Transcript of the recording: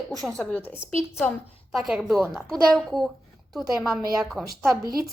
Usiądź sobie tutaj z pizzą, tak jak było na pudełku. Tutaj mamy jakąś tablicę.